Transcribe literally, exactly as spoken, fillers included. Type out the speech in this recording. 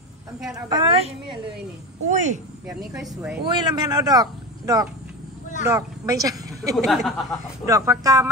ลำแพนเอาแบบนี้ให้แม่เลยนี่ อุ้ย แบบนี้ค่อยสวย อุ้ยลำแพนเอาดอก ดอก ดอกไม่ใช่ ดอกผักกา